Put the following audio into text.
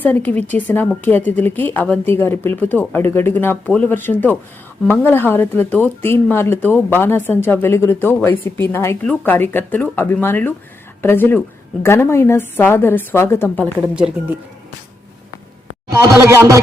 సమావేశానికి విచ్చేసిన ముఖ్య అతిథులకి అవంతి గారి పిలుపుతో అడుగడుగునా పూల వర్షంతో, మంగళహారతులతో, తీన్మార్లతో, బాణాసంచా వెలుగులతో వైసీపీ నాయకులు, కార్యకర్తలు, అభిమానులు, ప్రజలు ఘనమైన సాదర స్వాగతం పలకడం జరిగింది. తాతలకి అందరికీ.